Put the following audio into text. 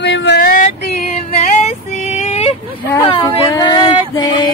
Happy birthday, Messi! Happy birthday!